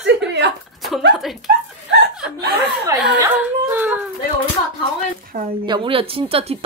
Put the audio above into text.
실이야. 존나 들켜. 이럴 수가 있냐? 내가 얼마나 당황했. 야, 우리가 진짜 뒷.